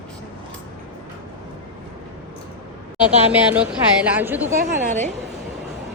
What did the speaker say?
आता आम्ही आलो खायला. अंशू, तू काय खाणार आहे?